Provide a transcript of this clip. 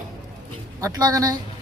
అట్లాగనే.